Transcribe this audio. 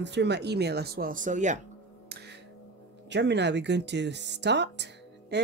through my email as well. So yeah, Gemini, we're going to start.